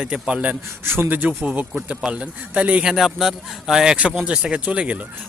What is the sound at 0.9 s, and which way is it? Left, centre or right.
Speech, right.